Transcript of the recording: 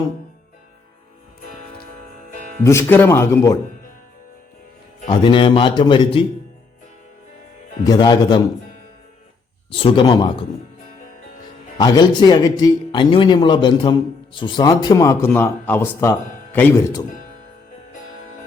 ദുഷ്കരമാകുമ്പോൾ അതിനെ മാറ്റം വരുത്തി ഗതാഗതം സുഗമമാക്കുന്നു. അകൽച്ചയകറ്റി അന്യോന്യമുള്ള ബന്ധം സുസാധ്യമാക്കുന്ന അവസ്ഥ കൈവരുത്തുന്നു.